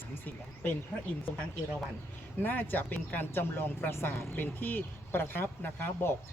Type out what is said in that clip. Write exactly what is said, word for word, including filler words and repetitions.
ามเสียนเป็นพระอินทร์ทรงช้างเอราวัณน่าจะเป็นการจำลองปราสาทเป็นที่ประทับนะคะบอก